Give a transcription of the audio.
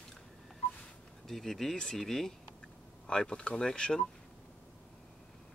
DVD, CD, iPod connection.